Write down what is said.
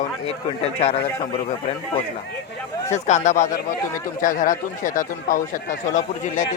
1 quintal 4100 रुपयापर्यंत पोहोचला. तसेच कांदा बाजारभाव तुम्ही तुमच्या घरातून, शेतातून पाहू शकता. सोलापूर जिल्ह्यातील.